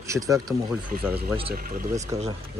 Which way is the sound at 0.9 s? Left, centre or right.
Right.